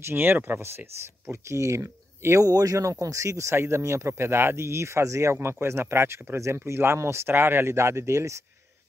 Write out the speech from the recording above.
Dinheiro para vocês, porque eu hoje eu não consigo sair da minha propriedade e ir fazer alguma coisa na prática, por exemplo, ir lá mostrar a realidade deles.